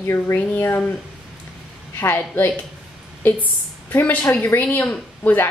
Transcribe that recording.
Uranium had, like, it's pretty much how uranium was